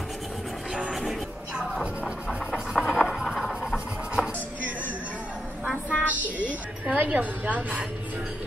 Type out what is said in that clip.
瓦沙比，就可以溶咗佢。